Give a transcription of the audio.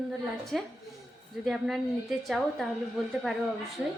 সুন্দর লাগছে। যদি আপনারা নিতে চাও তাহলে বলতে পারো অবশ্যই।